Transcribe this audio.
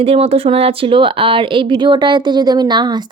মতো শোনা যাচ্ছিল। আর এই ভিডিওটাতে যদি আমি না হাসতাম।